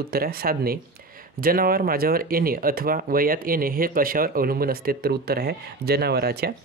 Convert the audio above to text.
उत्तर आहे साधने. जनावर माझ्यावर येणे अथवा वयात येणे हे कशावर अवलंबून असते? तर उत्तर आहे जनावराच्या.